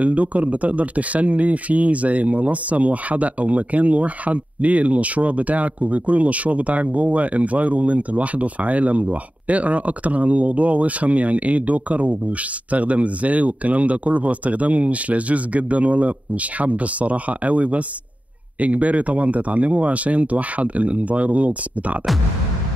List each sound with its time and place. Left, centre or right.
0.0 s speech: right